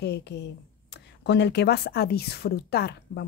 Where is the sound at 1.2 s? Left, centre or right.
Left.